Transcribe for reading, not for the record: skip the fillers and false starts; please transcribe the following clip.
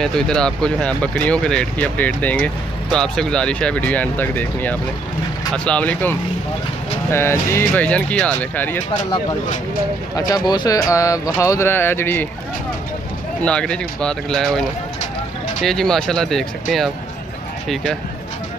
तो इधर आपको जो है बकरियों के रेट की अपडेट देंगे, तो आपसे गुजारिश है वीडियो एंड तक देखनी है आपने। अस्सलाम वालेकुम जी भाईजान, की हाल है, खैरियत? अच्छा बोस, वहाओ ज़रा है जड़ी नागरे च बात लाया हो। ये जी माशाल्लाह देख सकते हैं आप, ठीक है।